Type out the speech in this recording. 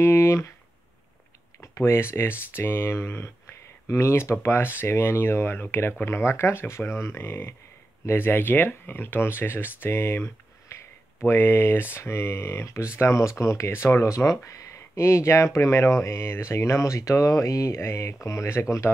Y pues mis papás se habían ido a lo que era Cuernavaca, se fueron desde ayer. Entonces, pues estábamos como que solos, ¿no? Y ya primero desayunamos y todo, y como les he contado.